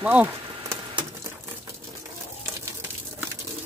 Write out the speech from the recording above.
Mao.